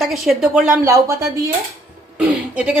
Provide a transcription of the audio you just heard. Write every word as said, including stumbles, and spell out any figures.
এটাকে সেদ্ধ করলাম লাউ পাতা দিয়ে। এটাকে।